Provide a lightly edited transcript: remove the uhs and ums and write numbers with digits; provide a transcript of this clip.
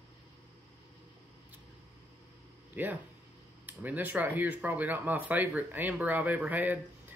Yeah. I mean, this right here is probably not my favorite amber I've ever had.